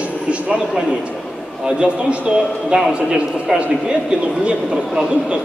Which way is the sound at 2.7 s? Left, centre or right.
Right.